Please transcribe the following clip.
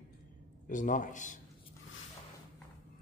Is nice.